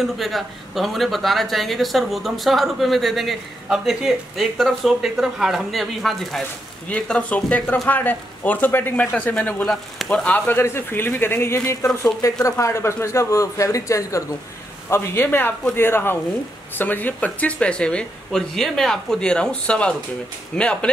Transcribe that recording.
रुपये का, तो हम उन्हें बताना चाहेंगे कि सर वो तो हम 1.25 रुपये में दे देंगे। अब देखिए एक तरफ सॉफ्ट एक तरफ हार्ड, हमने अभी यहाँ दिखाया था, ये एक तरफ सॉफ्ट है एक तरफ हार्ड है, ऑर्थोपेडिक मैट्रेस है मैंने बोला। और आप अगर इसे फील भी करेंगे, ये भी एक तरफ सॉफ्ट है एक तरफ हार्ड है, बस मैं इसका फैब्रिक चेंज कर दूँ। अब ये मैं आपको दे रहा हूँ समझिए 25 पैसे में, और ये मैं आपको दे रहा हूँ 1.25 रुपये में। मैं अपने